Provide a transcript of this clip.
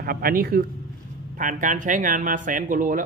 ครับ อันนี้คือ ผ่านการใช้งานมาแสนกว่าโลแล้ว